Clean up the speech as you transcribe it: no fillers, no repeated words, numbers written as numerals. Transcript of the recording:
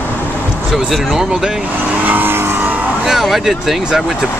So is it a normal day? No, I did things. I went to